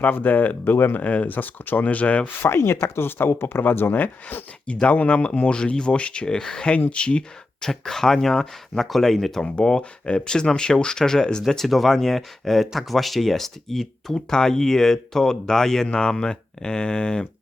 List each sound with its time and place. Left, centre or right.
0.0 s speech: left
0.6 s speech: left
1.0 s speech: left
2.2 s speech: left
3.6 s speech: left
3.9 s speech: left
4.6 s speech: left; by 9.4 s centre
9.4 s speech: left
11.4 s speech: centre